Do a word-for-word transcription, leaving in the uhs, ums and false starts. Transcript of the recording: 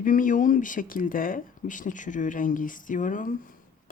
Dibimi yoğun bir şekilde vişne çürüğü rengi istiyorum.